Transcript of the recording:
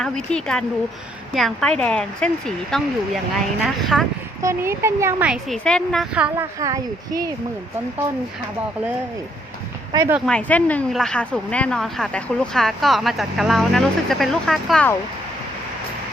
วิธีการดูยางป้ายแดงเส้นสีต้องอยู่ยังไงนะคะ ตัวนี้เป็นยางใหม่สี่เส้นนะคะ ราคาอยู่ที่หมื่นต้นๆค่ะบอกเลย ไปเบิกใหม่เส้นหนึ่งราคาสูงแน่นอนค่ะ แต่คุณลูกค้าก็มาจัดกับเรานะ รู้สึกจะเป็นลูกค้าเก่า